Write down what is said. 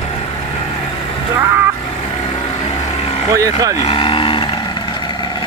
Pojechali.